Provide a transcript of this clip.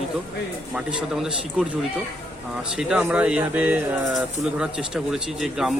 মাটির সাথে আমাদের শিকড় জড়িত, সেটা আমরা এইভাবে তুলে ধরার চেষ্টা করেছি যে গ্রাম।